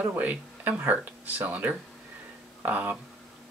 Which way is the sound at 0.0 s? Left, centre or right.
Right.